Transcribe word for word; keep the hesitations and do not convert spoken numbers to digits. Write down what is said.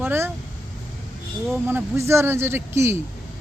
পরে ও মানে বুঝতে পারে না যে এটা কী।